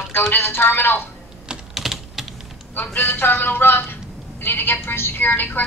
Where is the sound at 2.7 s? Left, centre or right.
Left.